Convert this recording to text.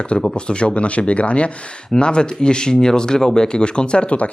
Który po prostu wziąłby na siebie granie. Nawet jeśli nie rozgrywałby jakiegoś koncertu, tak.